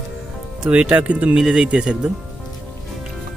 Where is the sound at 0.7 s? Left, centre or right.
Right.